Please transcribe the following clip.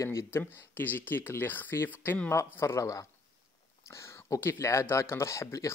ميدم، كيجي كيك اللي خفيف قمة في الروعة. وكيف العادة كنرحب.